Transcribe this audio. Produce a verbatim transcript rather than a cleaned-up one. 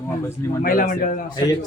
किंवा भजनी मंडळ असेल, महिला मंडळ हे एक.